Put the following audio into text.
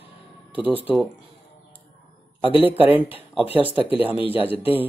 तो दोस्तों, अगले करंट अफेयर्स तक के लिए हमें इजाज़त दें।